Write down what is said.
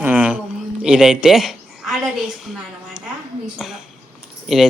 So ముందే ఇదైతే order చేసుకున్నాను అనమాట మీషోలో. ఇదైతే.